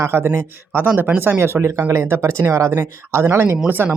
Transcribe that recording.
ஆகாதுன்னு. அதான் அந்த பெண்சாமியார் சொல்லியிருக்காங்களே எந்த பிரச்சனையும் வராதுன்னு. அதனால நீ முழுசாக.